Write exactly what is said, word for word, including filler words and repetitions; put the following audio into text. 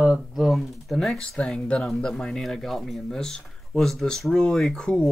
Uh, the, the next thing that um that my Nana got me in this was this really cool.